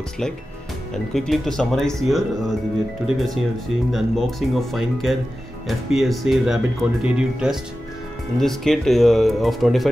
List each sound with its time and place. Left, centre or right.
0.9 s speech: centre